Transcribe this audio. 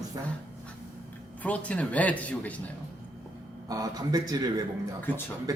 Protein을 왜 드시고 계시나요? 아, 단백질을 왜 먹냐? 그쵸.